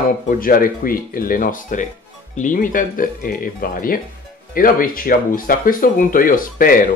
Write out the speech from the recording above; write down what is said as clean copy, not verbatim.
Appoggiare qui le nostre limited e varie ed aprirci la busta. A questo punto io spero